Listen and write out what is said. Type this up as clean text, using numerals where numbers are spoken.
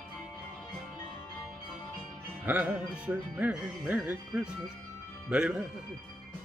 I said, Merry, Merry Christmas, baby.